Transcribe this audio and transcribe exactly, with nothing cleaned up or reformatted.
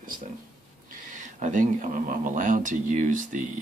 This thing. I think I'm, I'm allowed to use the